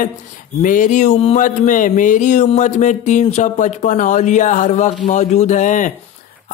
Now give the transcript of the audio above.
मेरी उम्मत में 355 औलिया हर वक्त मौजूद हैं।